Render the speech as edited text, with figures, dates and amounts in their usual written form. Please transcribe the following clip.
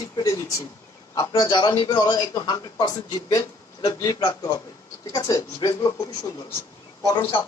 পেটে দিচ্ছি। আপনারা যারা নেবেন ওরা একদম 100% জিতবেন, এটা বিলিভ রাখতে হবে, ঠিক আছে? ড্রেসগুলো খুবই সুন্দর, কটন কাপড়।